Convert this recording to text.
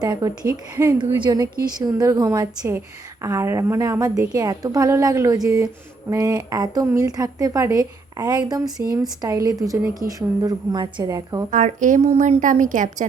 দেখো ঠিক দুজনে কি সুন্দর ঘুমাচ্ছে। আর মানে আমার দেখে এত ভালো লাগলো যে মানে এত মিল থাকতে পারে, একদম সেম স্টাইলে দুজনে কি সুন্দর ঘুমাচ্ছে দেখো। আর এই মুমেন্টটা আমি ক্যাপচার